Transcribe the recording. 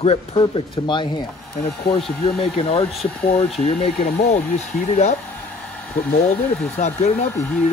Grip perfect to my hand. And of course, if you're making arch supports or you're making a mold, you just heat it up, put mold in. If it's not good enough, you heat it